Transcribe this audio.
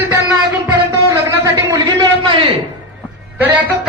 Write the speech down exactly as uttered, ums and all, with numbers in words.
त्यांना अजूनपर्यंत लग्नासाठी मुलगी मिळत नाही, तर याचं.